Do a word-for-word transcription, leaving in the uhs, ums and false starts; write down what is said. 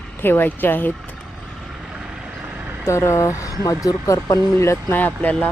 ठेवायचे आहेत. तर मजूरकर पण मिळत नाही आपल्याला.